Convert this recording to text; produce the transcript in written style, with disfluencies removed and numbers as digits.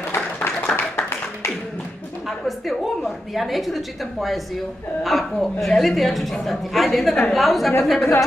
Ako ste umorni, ja neću da čitam poeziju. Ako želite, ja ću čitati. Ajde, jedan aplauz ako treba da